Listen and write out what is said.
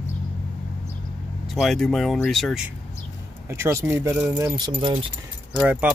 That's why I do my own research. I trust me better than them sometimes. All right, pop.